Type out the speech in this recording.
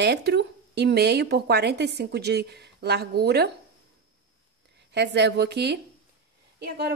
Metro e meio por 45 de largura. Reservo aqui. E agora